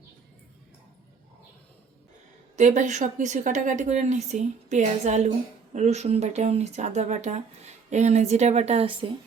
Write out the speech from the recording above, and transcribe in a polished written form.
তো এই পাশে সব কিছু কাটাকাটি করে নিছি, পেঁয়াজ, আলু, রসুন বাটাও নিছি, আদা বাটা, এখানে জিরা বাটা আছে।